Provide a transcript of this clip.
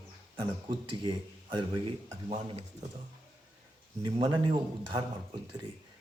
ನನ್ನ ಕುತ್ತಿಗೆ, ಅದ್ರ ಬಗ್ಗೆ ಅಭಿಮಾನ ಅನಿಸ್ತದ. ನಿಮ್ಮನ್ನು ನೀವು ಉದ್ಧಾರ ಮಾಡ್ಕೊತೀರಿ.